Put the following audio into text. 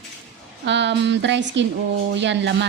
Dry skin o yan laman.